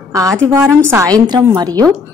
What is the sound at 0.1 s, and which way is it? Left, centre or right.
A woman's voice, centre.